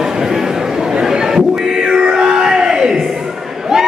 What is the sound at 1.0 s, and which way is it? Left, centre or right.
Music, centre.